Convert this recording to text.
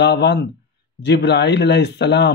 खुदावंद जिब्राईल अलैहिस्सलाम।